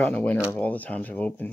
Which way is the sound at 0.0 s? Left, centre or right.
Left.